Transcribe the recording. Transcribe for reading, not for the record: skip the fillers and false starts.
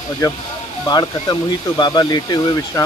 और जब बाढ़ खत्म हुई तो बाबा लेटे हुए विश्राम।